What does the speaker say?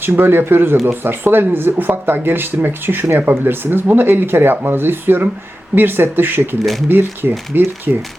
Şimdi böyle yapıyoruz ya dostlar. Sol elinizi ufaktan geliştirmek için şunu yapabilirsiniz. Bunu 50 kere yapmanızı istiyorum. Bir sette şu şekilde. 1 2 1 2.